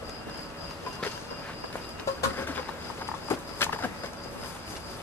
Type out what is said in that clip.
(no speech)